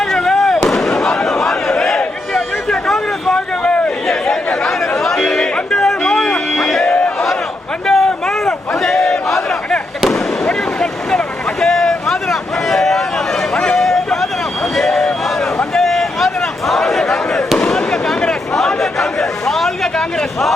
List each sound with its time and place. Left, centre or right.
0.0 s fireworks: centre
0.9 s a sound: centre
4.0 s chatter: centre
6.5 s music: centre
6.9 s crowd: centre
10.0 s fireworks: centre
11.6 s a sound: centre